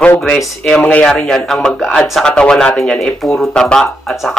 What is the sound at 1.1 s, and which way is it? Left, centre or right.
Speech, centre.